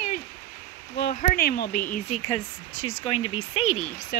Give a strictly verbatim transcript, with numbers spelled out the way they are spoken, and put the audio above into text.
Well, her name will be easy 'cause she's going to be Sadie. So.